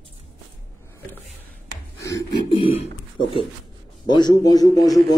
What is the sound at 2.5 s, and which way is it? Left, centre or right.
A man's voice, left.